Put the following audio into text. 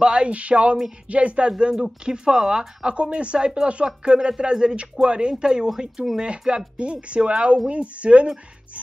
By Xiaomi já está dando o que falar, a começar aí pela sua câmera traseira de 48 megapixels, é algo insano.